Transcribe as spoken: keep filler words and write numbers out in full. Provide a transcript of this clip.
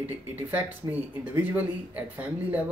It, it affects me individually at family level.